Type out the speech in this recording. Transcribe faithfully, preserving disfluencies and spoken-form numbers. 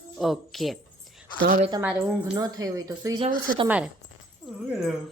Okay, તો હવે તમારે ઊંઘ ન થઈ હોય તો સૂઈ જવું છે તમારે?